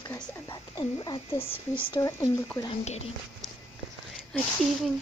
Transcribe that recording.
Guys, I'm back and at this ReStore, and look what I'm getting. Like, even